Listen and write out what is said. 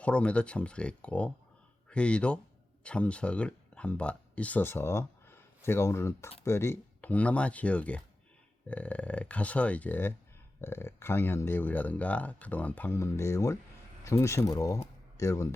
포럼에도 참석했고 회의도 참석을 한 바 있어서 제가 오늘은 특별히 동남아 지역에 가서 이제 강의한 내용이라든가 그동안 방문 내용을 중심으로 여러분들.